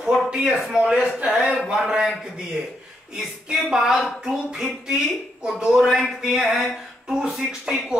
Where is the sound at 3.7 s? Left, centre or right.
Centre.